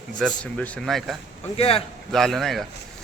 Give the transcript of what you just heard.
दर्शन बिर्शन नाही का झालं नाही का?